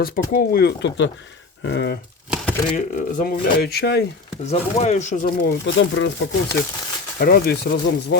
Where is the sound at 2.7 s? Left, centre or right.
Left.